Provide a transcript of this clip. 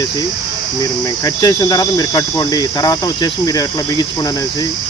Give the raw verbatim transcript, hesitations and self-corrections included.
చేసి మీరు మేము కట్ చేసిన తర్వాత మీరు కట్టుకోండి, తర్వాత వచ్చేసి మీరు ఎట్లా బిగించుకోండి అనేసి.